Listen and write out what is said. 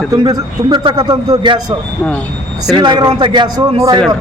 ತುಂಬಿರ್ತಕ್ಕಂಥದ್ದು gas, seal ಆಗಿರುವಂಥ gas 150.